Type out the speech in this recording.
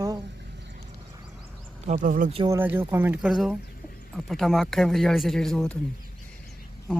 તો આપણો વ્લોગ કેવો લાગ્યો કોમેન્ટ કરજો. આ પટ્ટામાં આખા વરિયાળી છે, જુઓ તમે.